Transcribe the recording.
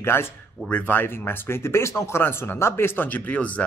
Guys, we're reviving masculinity based on Quran Sunnah, not based on Jibreel's